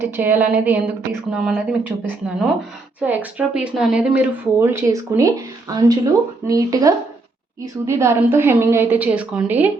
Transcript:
చేయాలనేది ఎందుకు తీసుకున్నాం అనేది మీకు చూపిస్తున్నాను. So extra piece అనేది మీరు ఫోల్డ్ చేసుకుని అంచులు నీట్గా ఈ సూది దారంతో హెమ్మింగ్ అయితే చేసుకోండి.